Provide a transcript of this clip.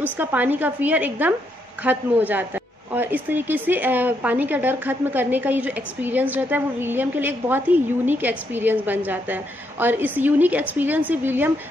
उसका पानी का फियर एकदम खत्म हो जाता है। और इस तरीके से पानी का डर खत्म करने का ये जो एक्सपीरियंस रहता है वो विलियम के लिए एक बहुत ही यूनिक एक्सपीरियंस बन जाता है। और इस यूनिक एक्सपीरियंस से विलियम